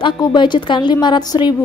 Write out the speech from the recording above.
Aku budgetkan 500.000.